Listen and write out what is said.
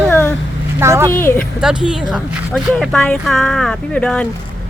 เจ้าที่ เจ้าที่ค่ะ โอเคไปค่ะ พี่บิวเดิน